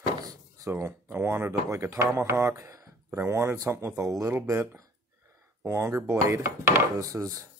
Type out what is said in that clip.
So I wanted it like a tomahawk, but I wanted something with a little bit longer blade. This is